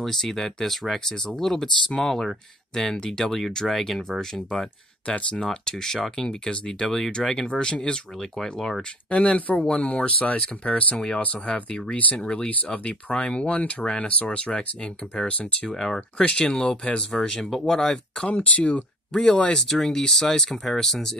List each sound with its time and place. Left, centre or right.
0.0 s speech: centre
5.0 s speech: left
5.4 s speech: centre
9.1 s speech: left
11.5 s speech: left
13.1 s speech: left
15.7 s speech: centre
16.3 s speech: left
17.3 s speech: centre
18.2 s speech: left
19.1 s speech: centre
20.6 s speech: centre